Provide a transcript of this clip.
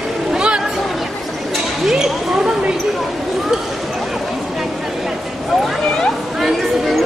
Umut. Yiğit oradan bekliyor.